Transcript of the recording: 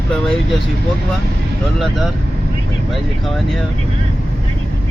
આપણે આવી ગયા છીએ પોગવા ઢોલલાધાર, ભાજી ખાવાની છે.